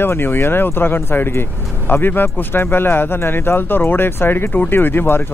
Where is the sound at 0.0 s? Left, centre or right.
Left.